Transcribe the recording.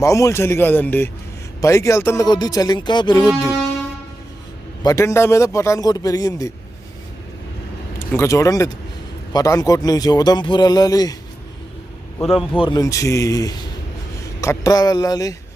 మామూలు చలి కాదండి, పైకి వెళ్తున్న కొద్దీ చలి ఇంకా పెరుగుద్ది. బటిండా మీద పఠాన్కోట్ పెరిగింది. ఇంకా చూడండి, పఠాన్కోట్ నుంచి ఉదంపూర్ వెళ్ళాలి, ఉదంపూర్ నుంచి కట్రా వెళ్ళాలి.